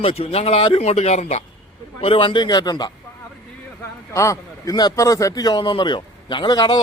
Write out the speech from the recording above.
വെച്ചു. ഞങ്ങൾ ആരും ഇങ്ങോട്ട് കയറണ്ട, ഒരു വണ്ടിയും കയറ്റണ്ട. ആ ഇന്ന് എത്ര സെറ്റ് ചോന്നറിയോ? ഞങ്ങൾ കട.